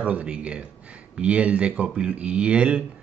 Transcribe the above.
Rodríguez y el.